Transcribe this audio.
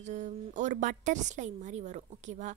ஒரு butter slime மாதிரி வரும், ஓகேவா?